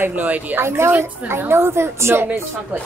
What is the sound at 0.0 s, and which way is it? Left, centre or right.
Speech, right.